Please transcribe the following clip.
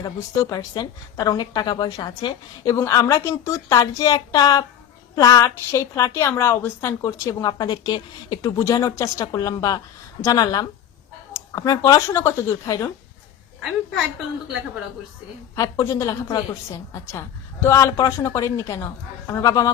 বুঝতেও পারছেন তার অনেক টাকা পয়সা আছে এবং আমরা কিন্তু তার যে একটা ফ্ল্যাট, সেই ফ্ল্যাটে আমরা অবস্থান করছি এবং আপনাদেরকে একটু বোঝানোর চেষ্টা করলাম বা জানালাম। আপনার পড়াশোনা কত দূর খায়রুন? আমি 5 পর্যন্ত লেখাপড়া করছি। 5 পর্যন্ত লেখাপড়া করছেন। আচ্ছা, তো আর পড়াশোনা করেননি কেন? আপনার বাবা মা?